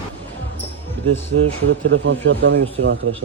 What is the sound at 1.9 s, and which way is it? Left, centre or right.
Speech, right.